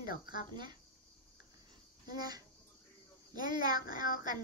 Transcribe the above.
ดอกครับเนี่ย นะ เล่นแล้วก็เอากัน